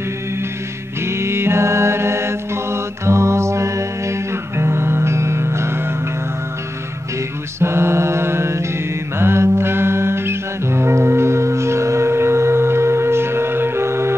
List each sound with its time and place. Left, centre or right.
1.0 s mantra: right
7.6 s mantra: right
9.2 s music: right